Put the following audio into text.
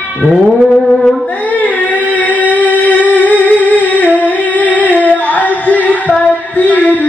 أزفت.